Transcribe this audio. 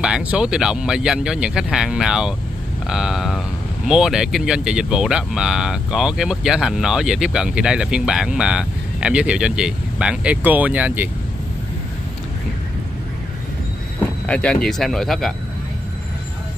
Bản số tự động mà dành cho những khách hàng nào mua để kinh doanh chạy dịch vụ đó mà có cái mức giá thành nó dễ tiếp cận thì đây là phiên bản mà em giới thiệu cho anh chị, bản Eco nha anh chị. Cho anh chị xem nội thất ạ.